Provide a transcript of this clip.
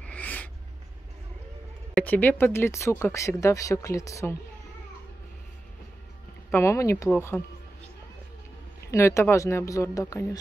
А тебе под лицу, как всегда, все к лицу. По-моему, неплохо. Но это важный обзор, да, конечно.